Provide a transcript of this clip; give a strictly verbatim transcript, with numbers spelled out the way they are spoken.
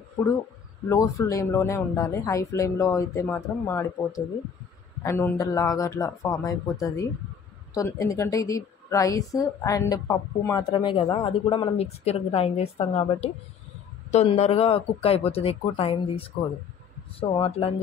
ఎప్పుడు లో ఫ్లేమ్లోనే ఉండాలి. హై ఫ్లేమ్లో అయితే మాత్రం మాడిపోతుంది అండ్ ఉండల్లాగా అట్లా ఫామ్ అయిపోతుంది. ఎందుకంటే ఇది రైస్ అండ్ పప్పు మాత్రమే కదా, అది కూడా మనం మిక్సీకి గ్రైండ్ చేస్తాం కాబట్టి తొందరగా కుక్ అయిపోతుంది, ఎక్కువ టైం తీసుకోదు. సో అట్లా అని.